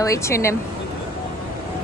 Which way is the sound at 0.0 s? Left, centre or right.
Centre.